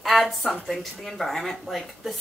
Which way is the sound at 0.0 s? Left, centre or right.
Centre.